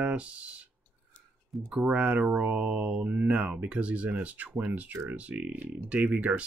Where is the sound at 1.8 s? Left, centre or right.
Right.